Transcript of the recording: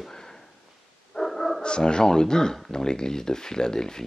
Saint Jean le dit dans l'église de Philadelphie.